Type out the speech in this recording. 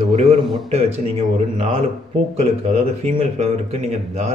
ஒரே ஒரு மொட்டை வச்சு நீங்கள் ஒரு 4 பூக்களுக்கு, அதாவது ஃபீமேல் ஃப்ளவருக்கு நீங்கள்.